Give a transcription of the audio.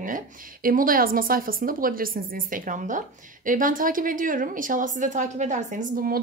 Moda yazma sayfasında bulabilirsiniz Instagram'da. Ben takip ediyorum. İnşallah siz de takip ederseniz bu moda